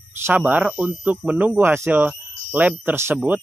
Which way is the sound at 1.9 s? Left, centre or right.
Right.